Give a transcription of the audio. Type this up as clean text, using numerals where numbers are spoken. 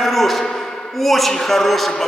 Хороший, очень хороший.